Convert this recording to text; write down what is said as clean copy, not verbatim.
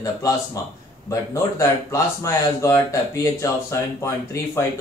The plasma. But note that plasma has got a pH of 7.35 to